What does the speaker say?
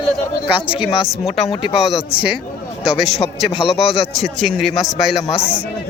কাচকি মাছ মোটামুটি পাওয়া যাচ্ছে, তবে সবচেয়ে ভালো পাওয়া যাচ্ছে চিংড়ি মাছ, বাইলা মাছ।